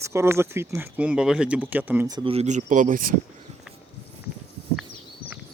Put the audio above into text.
Скоро заквітне. Клумба в вигляді букета, мені це дуже-дуже подобається.